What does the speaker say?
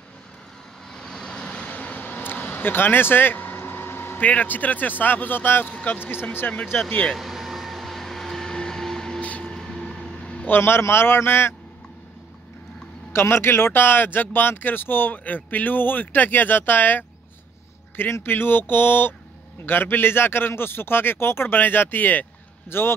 ये खाने से पेट अच्छी तरह से साफ हो जाता है, उसकी कब्ज़ की समस्या मिट जाती है। और हमारे मारवाड़ में कमर के लोटा जग बांध कर उसको पिल्लुओं को इकट्ठा किया जाता है। फिर इन पिल्लुओं को घर पे ले जाकर उनको सुखा के कोकड़ बनाई जाती है, जो वो।